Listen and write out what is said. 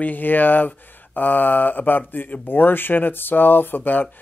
We have about the abortion itself, about